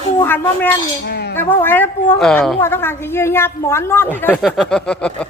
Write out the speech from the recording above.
ปูหันบ่แม่นนี่แต่บ่ไหวแล้วปู เออ อันงัวต้องการสิยืนยัดหมอนนอนที่กัน